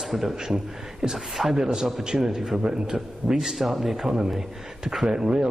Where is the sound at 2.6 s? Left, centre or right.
Right.